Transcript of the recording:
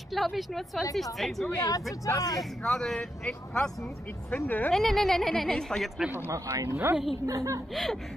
Glaube ich, nur 20 Hey Zoe, ich finde das jetzt gerade echt passend. Ich finde, Nein, nein, nein, nein, nein, nein. Du gehst da jetzt einfach mal rein, ne?